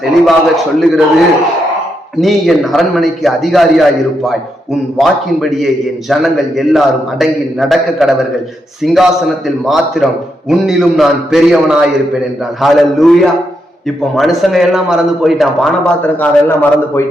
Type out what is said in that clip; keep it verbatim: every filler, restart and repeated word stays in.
தெளிவாக சொல்லுகிறது, நீ என் அரண்மனைக்கு அதிகாரியாய் இருப்பாய். உன் வாக்கின்படியே என் ஜனங்கள் எல்லாரும் அடங்கி நடக்க கடவர்கள். சிங்காசனத்தில் மாத்திரம் உன்னிலும் நான் பெரியவனாயிருப்பேன் என்றான். ஹல்லேலூயா. இப்போ மனுஷங்க எல்லாம் மறந்து போயிட்டான், பானபாத்திரக்காரன் எல்லாம் மறந்து போயிட்டான்.